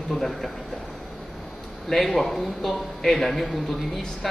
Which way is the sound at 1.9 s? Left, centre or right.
Centre.